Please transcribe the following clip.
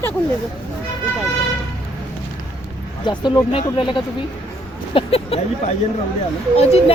टाकून देतो. जास्त लोभ नाही करून राहिले का तुम्ही? याली पाहिजे ना, राहू द्या ना. अजी.